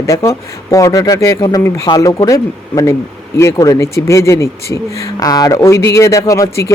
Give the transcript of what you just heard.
দেখো পরোটাটাকে এখন আমি ভালো করে মানে ইয়ে করে নিচ্ছি, ভেজে নিচ্ছি। আর ওইদিকে দেখো আমার চিকেন।